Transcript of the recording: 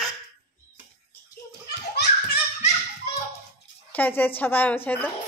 ଛାଇ, ଛାଇ, ଛାତା ଛାଇ ତ।